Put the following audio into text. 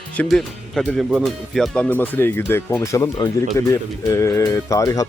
Şimdi Kadir'cim, buranın fiyatlandırması ile ilgili de konuşalım. Öncelikle bir tarih.